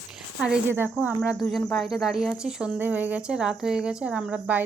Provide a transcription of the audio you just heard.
আর এই যে দেখো আমরা দুজন বাইরে দাঁড়িয়ে আছি, সন্ধে হয়ে গেছে, রাত হয়ে গেছে, আর আমরা বাইরে।